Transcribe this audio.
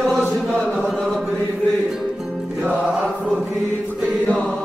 راجنا الهضرة privé يعرفوه كي تقيا.